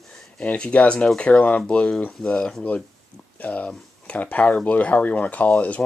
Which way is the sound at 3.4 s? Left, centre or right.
Left.